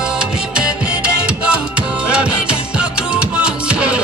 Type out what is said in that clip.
Leave them, make them talk. Leave them talk rumors.